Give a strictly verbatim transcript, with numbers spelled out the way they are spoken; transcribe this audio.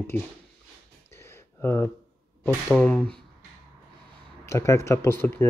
Potom tá karta postupne.